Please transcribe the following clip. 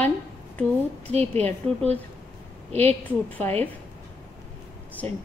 1 2 3 pair, 2 2 8 root 5 centimeter.